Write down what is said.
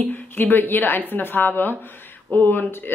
Ich liebe jede einzelne Farbe. Und